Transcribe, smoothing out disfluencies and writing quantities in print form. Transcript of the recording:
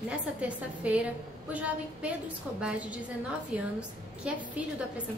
Nessa terça-feira, o jovem Pedro Escobar, de 19 anos, que é filho do apresentador